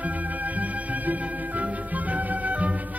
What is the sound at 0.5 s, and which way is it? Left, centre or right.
Music, right.